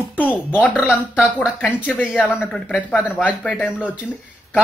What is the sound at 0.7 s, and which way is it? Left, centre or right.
Speech, centre.